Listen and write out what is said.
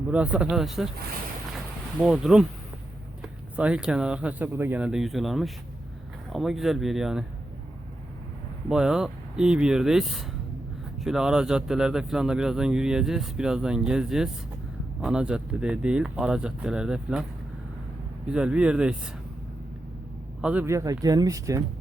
Burası arkadaşlar Bodrum sahil kenarı arkadaşlar, burada genelde yüzüyorlarmış. Ama güzel bir yer yani. Bayağı iyi bir yerdeyiz. Şöyle ara caddelerde falan da birazdan yürüyeceğiz. Birazdan gezeceğiz. Ana caddede değil, ara caddelerde falan. Güzel bir yerdeyiz. Hazır buraya kadar gelmişken.